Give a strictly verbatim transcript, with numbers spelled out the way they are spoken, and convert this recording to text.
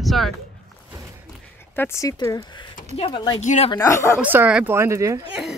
Sorry. That's see-through. Yeah, but like, you never know. Oh, sorry, I blinded you.